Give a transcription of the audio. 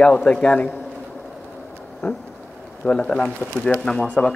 क्या होता है क्या नहीं। तो अल्लाह ताला हम सबको जो है अपना मुहासबा।